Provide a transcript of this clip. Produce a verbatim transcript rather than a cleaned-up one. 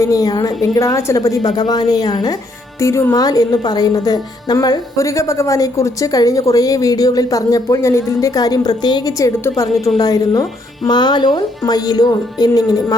നെയാണ് വെങ്കടാചലപതി ഭഗവാനെയാണ് തിരുമാൽ എന്ന് പറയുന്നത്. നമ്മൾ മുരുക ഭഗവാനെക്കുറിച്ച് കഴിഞ്ഞ കുറേ വീഡിയോകളിൽ പറഞ്ഞപ്പോൾ ഞാൻ ഇതിന്റെ കാര്യം പ്രത്യേകിച്ച് എടുത്തു പറഞ്ഞിട്ടുണ്ടായിരുന്നു. മാലോൻ മയിലോൻ എന്നിങ്ങനെ.